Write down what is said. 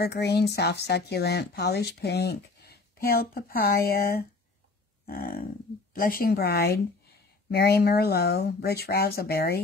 Evergreen, soft succulent, polished pink, pale papaya, blushing bride, Mary Merlot, rich raspberry,